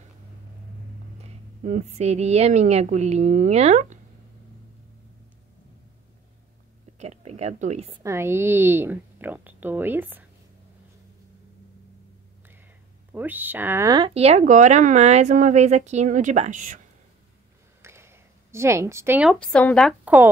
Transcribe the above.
Inserir a minha agulhinha. Eu quero pegar dois. Aí, pronto, dois. Puxar. E agora, mais uma vez aqui no de baixo. Gente, tem a opção da cola.